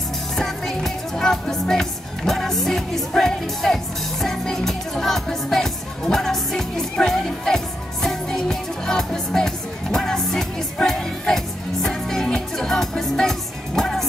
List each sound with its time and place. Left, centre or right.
0.4 s music: centre